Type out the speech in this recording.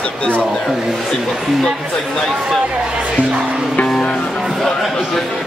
You're all playing the same key. It's like nice.